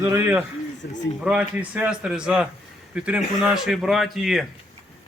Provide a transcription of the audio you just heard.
Дорогі браті і сестри, за підтримку нашої братії.